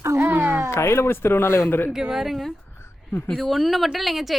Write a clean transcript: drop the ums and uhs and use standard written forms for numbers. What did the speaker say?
கையில் பிடிச்சி திருவினாலே வந்துரு. இங்க பாருங்க, இது ஒண்ணு மட்டும் இல்லைங்க.